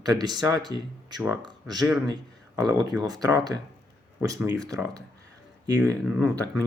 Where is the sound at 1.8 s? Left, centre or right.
Centre.